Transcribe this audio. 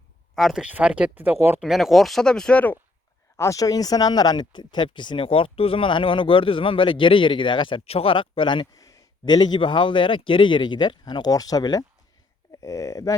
Artık fark etti de korktum. Yani korksa da bir sefer az çok insan anlar hani tepkisini. Korktuğu zaman hani onu gördüğü zaman böyle geri geri gider arkadaşlar. Çokarak böyle hani deli gibi havlayarak geri geri gider. Hani korksa bile. Ben